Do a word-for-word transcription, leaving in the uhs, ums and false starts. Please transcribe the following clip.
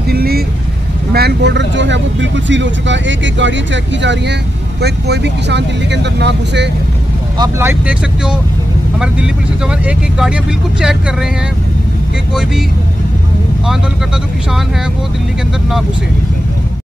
Delhi main border जो है वो बिल्कुल सील हो चुका है। एक एक गाड़ियाँ चेक की जा रही हैं, कोई कोई भी किसान दिल्ली के अंदर ना घुसे। आप लाइव देख सकते हो, हमारे दिल्ली पुलिस के जवान एक एक गाड़ियाँ बिल्कुल चेक कर रहे हैं कि कोई भी आंदोलनकर्ता जो किसान है वो दिल्ली के अंदर ना घुसे।